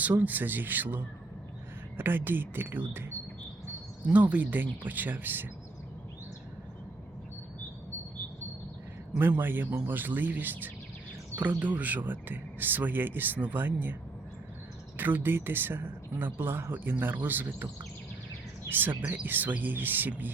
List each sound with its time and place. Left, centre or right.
0.0 s speech: right
4.0 s speech: right
9.1 s speech: right
14.9 s speech: right
18.7 s speech: right